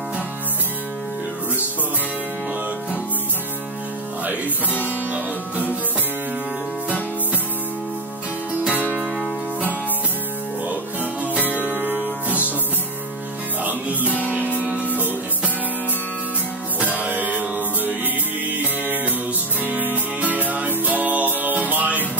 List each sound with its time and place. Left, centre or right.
5.1 s music: right
8.7 s music: right
11.6 s music: right
13.7 s music: right
16.8 s music: right